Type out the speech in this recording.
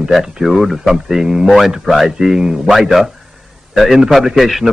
Attitude of something more enterprising, wider, in the publication of